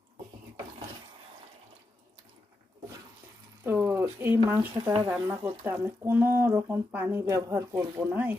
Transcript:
তো এই মাংসটা রান্না করতে আমি কোনো রকম পানি ব্যবহার করব না।